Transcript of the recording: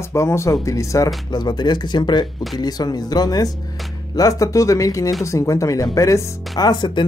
Vamos a utilizar las baterías que siempre utilizo en mis drones. Las Tattu de 1550 mAh a 70